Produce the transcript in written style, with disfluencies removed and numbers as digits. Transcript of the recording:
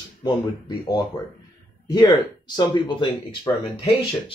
One would be awkward. Here, some people think experimentation.